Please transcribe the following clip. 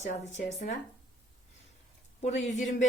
İçerisine. Burada 125